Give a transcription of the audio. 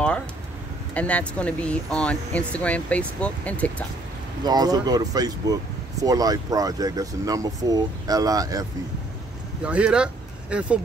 And that's going to be on Instagram, Facebook, and TikTok. You can also go to Facebook, 4 Life Project. That's the number 4 LIFE. Y'all hear that? And for